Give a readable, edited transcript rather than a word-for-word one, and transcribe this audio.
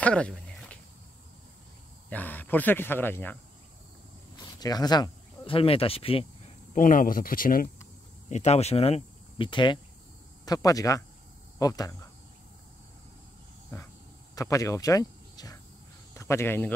사그라지고 있네요. 이렇게. 야, 벌써 이렇게 사그라지냐. 제가 항상 설명했다시피 뽕나무버섯 붙이는 이 따보시면은 밑에 턱받이가 없다는 거. 턱받이가 없죠? 자, 턱받이가 있는 거.